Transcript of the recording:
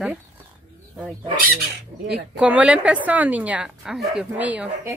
¿Y cómo le empezó, niña? Ay, Dios mío.